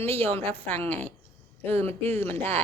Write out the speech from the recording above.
ไม่ยอมรับฟังไง เออ มันดื้อมันได้